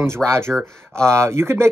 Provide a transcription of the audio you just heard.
Roger. You could make